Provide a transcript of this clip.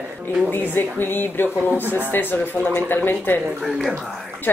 in disequilibrio con un se stesso che fondamentalmente Perché mai? Cioè,